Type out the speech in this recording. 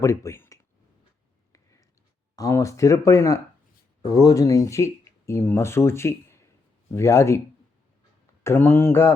స్థిరపడిపోయింది. ఆమె స్థిరపడిన రోజు నుంచి ఈ మశూచి వ్యాధి క్రమంగా.